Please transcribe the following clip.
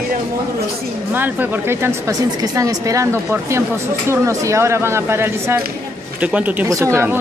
Mal fue porque hay tantos pacientes que están esperando por tiempo sus turnos y ahora van a paralizar. ¿Usted cuánto tiempo está esperando?